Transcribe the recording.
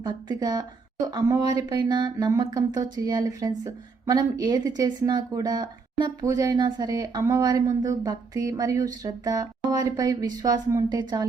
భక్తిగా అమ్మవారి పైన నమ్మకంతో చేయాలి ఫ్రెండ్స్. మనం ఏది చేసినా కూడా, పూజ అయినా సరే అమ్మవారి ముందు భక్తి మరియు శ్రద్ధ, అమ్మవారిపై విశ్వాసం ఉంటే చాలు.